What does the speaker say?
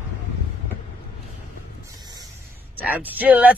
Time to chill. Let's